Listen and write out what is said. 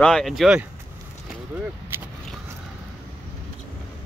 Right, enjoy. Will do.